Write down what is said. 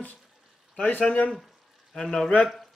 Diced onion, and a red.